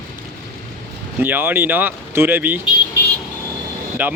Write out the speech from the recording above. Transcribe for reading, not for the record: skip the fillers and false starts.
ஞானினா துறவி.